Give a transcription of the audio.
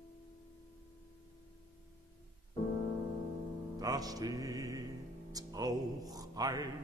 Da steht auch ein.